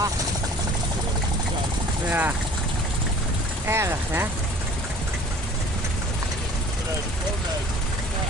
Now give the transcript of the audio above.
Ja. Erg, hè?